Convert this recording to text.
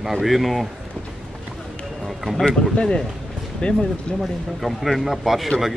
ನಾವೇನು ಕಂಪ್ಲೇಂಟ್ ಕೊಟ್ಟು ಕಂಪ್ಲೇಂಟ್ನ ಪಾರ್ಷಲ್ ಆಗಿ.